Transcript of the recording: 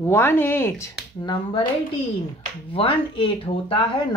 18, number 18, 18 होता है।